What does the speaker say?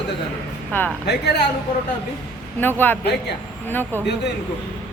हाँ. है क्या रे आलू परोठा अभी? नको अभी. है क्या? नको. दे दो इनको.